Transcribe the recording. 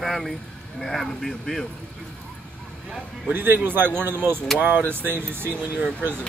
Family, and it had to be a bill. What do you think was like one of the most wildest things you seen when you were in prison?